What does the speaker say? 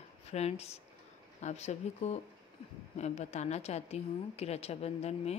Friends, आप सभी को मैं बताना चाहती हूँ कि रक्षाबंधन में।